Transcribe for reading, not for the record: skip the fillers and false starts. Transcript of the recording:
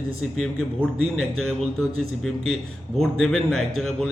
যে সিপিএমকে ভোট দিন, এক জায়গায় বলতে হচ্ছে সিপিএমকে ভোট দেবেন না, এক জায়গায় বলে।